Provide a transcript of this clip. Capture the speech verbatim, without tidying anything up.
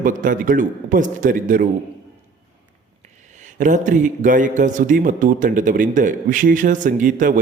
ಭಕ್ತಾದಿಗಳು ಉಪಸ್ಥಿತರಿದ್ದರು. ರಾತ್ರಿ ಗಾಯಕ ಸುದಿ ಮತ್ತು ತಂಡದವರಿಂದ ವಿಶೇಷ ಸಂಗೀತ.